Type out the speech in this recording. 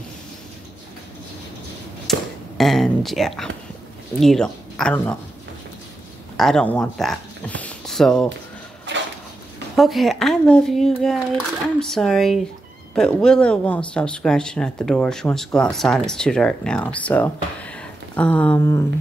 And yeah, I don't know. I don't want that. So, okay, I love you guys. I'm sorry, but Willow won't stop scratching at the door. She wants to go outside. It's too dark now. So,